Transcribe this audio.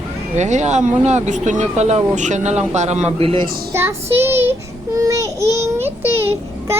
Eh, hayaan mo na. Gusto niyo pala, o siya na lang para mabilis. Kasi may init eh.